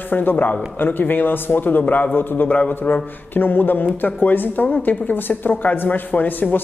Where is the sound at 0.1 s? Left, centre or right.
Left.